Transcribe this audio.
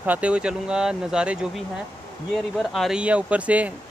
दिखाते हुए चलूँगा नज़ारे जो भी हैं। ये रिवर आ रही है ऊपर से।